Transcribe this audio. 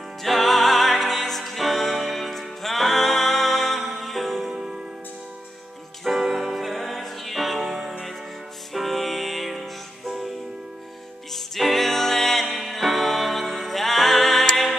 Darkness comes upon you and covers you with fear and shame. Be still and know that I.